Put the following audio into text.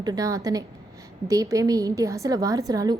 అతనే. దీపేమి ఇంటి అసలు వారసురాలు.